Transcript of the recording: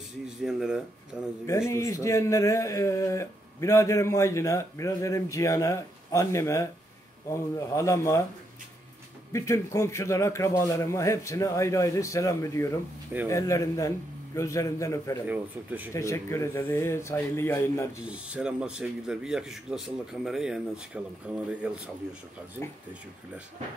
Sizi izleyenlere, tanıdığı Beni izleyenlere, biraderim Aydın'a, biraderim Cihan'a, anneme, halama, bütün komşulara, akrabalarıma hepsine ayrı ayrı selam ediyorum. Eyvallah. Ellerinden, gözlerinden öperim. Eyvallah, çok teşekkür Teşekkür ederiz. Hayırlı yayınlar diyeyim. Selamlar, sevgiler. Bir yakışıklı salla kamerayı, yanından çıkalım. Kamerayı el sallıyorsun kardeşim. Teşekkürler.